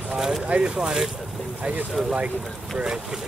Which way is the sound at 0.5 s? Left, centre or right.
Right.